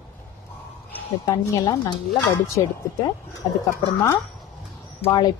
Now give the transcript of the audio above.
இந்த தண்ணியெல்லாம் நல்லா வடித்து எடுத்துட்டு அதுக்கப்புறமா வாழை.